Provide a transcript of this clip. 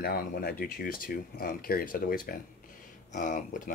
Now and when I do choose to carry inside the waistband with the